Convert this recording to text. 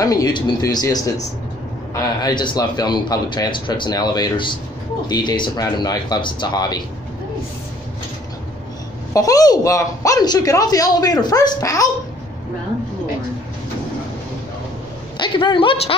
I'm a YouTube enthusiast. I just love filming public transit trips and elevators. Cool. DJs at random nightclubs. It's a hobby. Nice. Oh, why don't you get off the elevator first, pal? Ground floor. Thank you very much.